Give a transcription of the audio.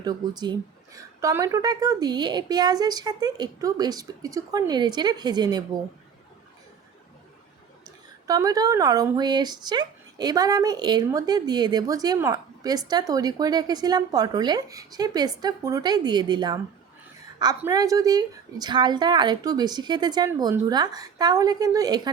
কুচি। টমেটোটাকেও দিয়ে এই পেঁয়াজের সাথে একটু বেশ কিছুক্ষণ নেড়ে চেড়ে ভেজে নেব। টমেটোও নরম হয়ে এসছে। এবার আমি এর মধ্যে দিয়ে দেব যে পেস্টটা তৈরি করে রেখেছিলাম পটলের, সেই পেস্টটা পুরোটাই দিয়ে দিলাম। আপনারা যদি ঝালটা আরেকটু বেশি খেতে চান বন্ধুরা, তাহলে কিন্তু এখানে।